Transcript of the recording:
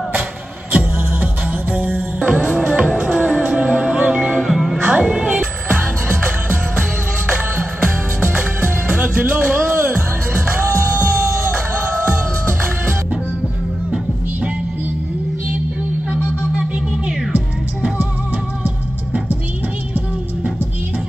जरा चिल्लाओ भाई।